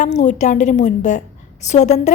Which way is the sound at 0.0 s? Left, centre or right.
Left.